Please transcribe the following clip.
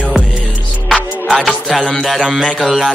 You is. I just tell them that I make a lot.